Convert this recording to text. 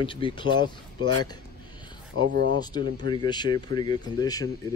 Going to be cloth black. Overall, still in pretty good shape, pretty good condition. It